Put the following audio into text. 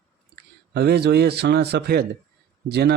હવે જોઈએ ચણા સફેદ, જેના